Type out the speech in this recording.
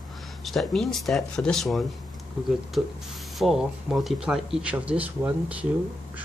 So that means that for this one, we could put 4 multiply each of this 1, 2,